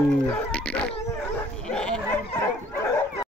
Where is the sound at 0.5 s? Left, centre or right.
Centre.